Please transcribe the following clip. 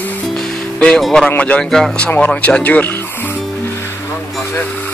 Ini orang Majalengka sama orang Cianjur.